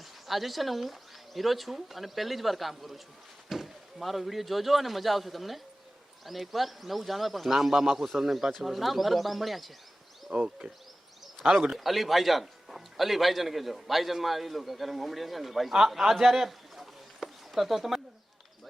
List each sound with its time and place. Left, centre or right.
0.0 s a man's voice: centre
10.3 s speech: right
11.7 s a man's voice: centre
15.9 s a sound: centre